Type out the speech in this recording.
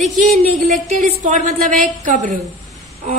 देखिए, neglected spot मतलब है कब्र।